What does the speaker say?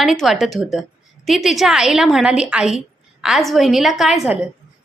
वाटत होतं. ती तिच्या आईला म्हणाली, आई, आज वहिनीला काय झालं?